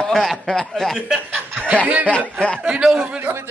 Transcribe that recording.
You hear me? You know who really went